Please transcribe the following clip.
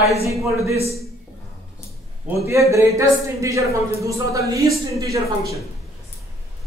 Y is equal to this, वो होती है greatest integer function, दूसरा होता है least integer function.